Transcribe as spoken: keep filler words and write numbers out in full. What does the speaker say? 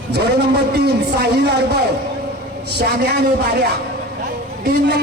जोडी नंबर तीन साहिल अरबळ, श्याम्या आणि बाऱ्या. तीन नंबर.